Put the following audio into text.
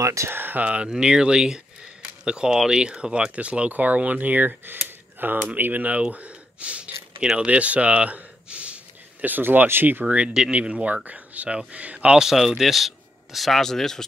Not nearly the quality of like this Lokar one here. Even though, you know, this one's a lot cheaper, it didn't even work. So also the size of this was